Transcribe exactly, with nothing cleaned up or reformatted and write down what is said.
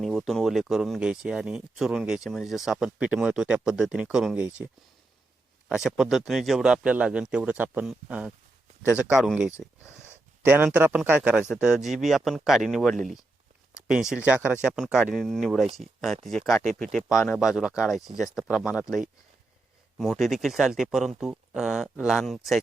ओतून ओले करून घ्यायचे आणि चुरून घ्यायचे, म्हणजे जसं आपण पीठ मळतो त्या पद्धतीने करून घ्यायचे. अशा पद्धतीने जेवढं आपल्याला लागेल तेवढंच आपण त्याचं काढून घ्यायचं. त्यानंतर आपण काय करायचं, तर जी बी आपण काडी निवडलेली पेन्सिलच्या आकाराची आपण काडी निवडायची, तिचे काटे फिटे पानं बाजूला काढायची, जास्त प्रमाणात लई मोठे देखील चालते, परंतु लहान साईज.